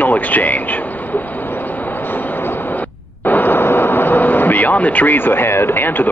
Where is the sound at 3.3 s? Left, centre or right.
Left.